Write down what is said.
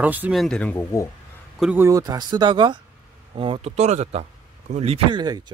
쓰면 되는 거고, 그리고 이거 다 쓰다가 또 떨어졌다 그러면 리필을 해야겠죠.